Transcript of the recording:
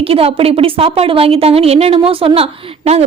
இது அப்படி இப்படி சாப்பாடு வாங்கித்தாங்கன்னு என்னென்னமோ சொன்னா. நாங்க